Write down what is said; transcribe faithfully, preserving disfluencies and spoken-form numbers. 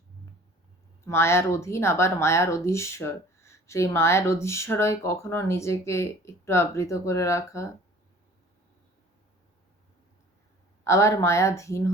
মায়ার অধীন আবার মায়ার অধীশ্বর, সেই মায়ার অধীশ্বর হয়ে কখনো নিজেকে একটু আবৃত করে রাখা, আবার মায়াধীন।